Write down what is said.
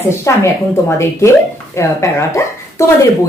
আমি এখন তোমাদেরকে প্যারাটা তোমাদের বই।